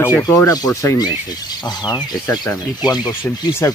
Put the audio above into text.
Se cobra por 6 meses. Ajá. Exactamente. Y cuando se empieza a